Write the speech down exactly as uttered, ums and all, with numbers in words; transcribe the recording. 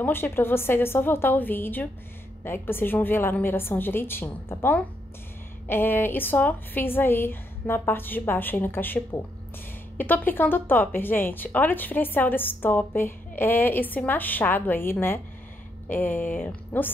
Eu mostrei pra vocês, é só voltar o vídeo, né, que vocês vão ver lá a numeração direitinho, tá bom? É, e só fiz aí na parte de baixo, aí no cachepô. E tô aplicando o topper, gente. Olha o diferencial desse topper, é esse machado aí, né? É, não